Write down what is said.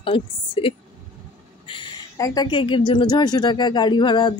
ভাঙছে। একটা কেকের জন্য 600 টাকা গাড়ি ভাড়া।